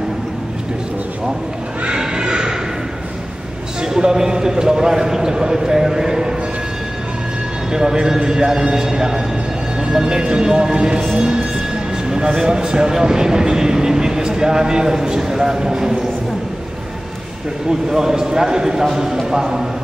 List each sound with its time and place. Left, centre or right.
1.9 s neigh: centre
3.8 s a man's voice: centre
7.7 s speech: centre
12.1 s speech: centre
17.6 s speech: centre